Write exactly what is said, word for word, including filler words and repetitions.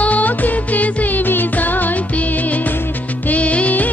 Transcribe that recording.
கீர்த்தி செவி சாய்த்தே.